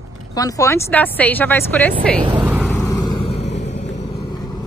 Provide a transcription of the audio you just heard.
Quando for antes das 6 já vai escurecer.